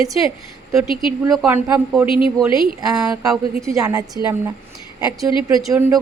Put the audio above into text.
তো টিকিটগুলো কনফার্ম করিনি বলেই কাউকে কিছু জানাচ্ছিলাম না। অ্যাকচুয়ালি প্রচণ্ড।